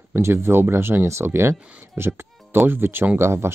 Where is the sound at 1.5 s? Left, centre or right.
Centre.